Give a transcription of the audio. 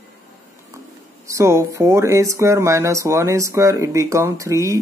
So 4a square minus 1a square, it become 3.